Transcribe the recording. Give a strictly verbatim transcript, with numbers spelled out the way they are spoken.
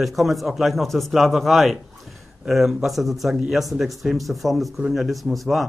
Ich komme jetzt auch gleich noch zur Sklaverei, was ja sozusagen die erste und extremste Form des Kolonialismus war.